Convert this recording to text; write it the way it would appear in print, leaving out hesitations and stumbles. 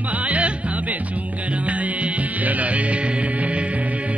አቤቱ ገላዬ። ገላዬ።